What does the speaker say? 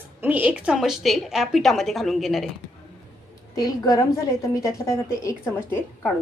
मी 1 चमच तेल या पिठामध्ये घालून घेणार आहे. तेल गरम झाले तर मी त्यातलं काय करते, 1 चमच तेल काढून.